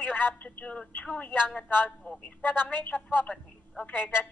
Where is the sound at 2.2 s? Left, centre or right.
Left.